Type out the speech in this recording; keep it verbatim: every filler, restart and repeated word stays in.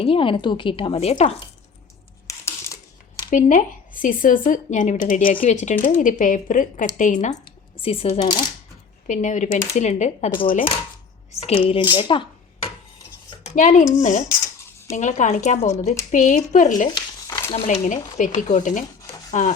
അങ്ങനെ തൂക്കിയിട്ടാൽ മതി കേട്ടോ. പിന്നെ സിസേഴ്സ് ഞാനിവിടെ റെഡിയാക്കി വെച്ചിട്ടുണ്ട്. ഇത് പേപ്പർ കട്ട് ചെയ്യുന്ന സിസേഴ്സാണ്. പിന്നെ ഒരു പെൻസിലുണ്ട്, അതുപോലെ സ്കെയിലുണ്ട് കേട്ടോ. ഞാൻ ഇന്ന് നിങ്ങളെ കാണിക്കാൻ പോകുന്നത് പേപ്പറിൽ നമ്മളെങ്ങനെ പെറ്റിക്കോട്ടിന്.